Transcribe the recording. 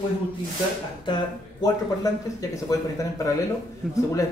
Puedes utilizar hasta 4 parlantes, ya que se pueden conectar en paralelo según las